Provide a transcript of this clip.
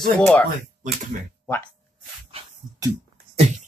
Floor. Link, come here. What? Dude.